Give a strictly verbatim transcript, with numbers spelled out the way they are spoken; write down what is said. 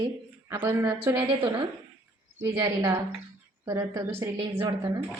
आपण चुन्या देतो ना विजारीला, परत दुसरी लेस जोडताना.